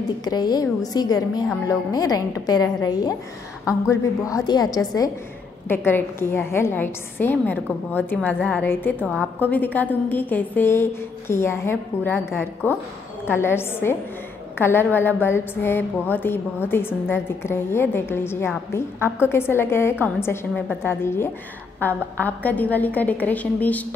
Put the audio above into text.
दिख रही है, उसी घर में हम लोग ने रेंट पे रह रही है। अंकुल भी बहुत ही अच्छे से डेकोरेट किया है लाइट्स से, मेरे को बहुत ही मज़ा आ रही थी। तो आपको भी दिखा दूंगी कैसे किया है पूरा घर को कलर से। कलर वाला बल्ब्स है, बहुत ही सुंदर दिख रही है, देख लीजिए आप भी। आपको कैसे लगा है कमेंट सेक्शन में बता दीजिए। अब आपका दिवाली का डेकोरेशन भी।